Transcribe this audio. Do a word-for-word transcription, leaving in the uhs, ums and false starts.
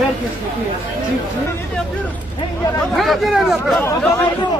Herkes çiftçi. Her gelen yapıyor.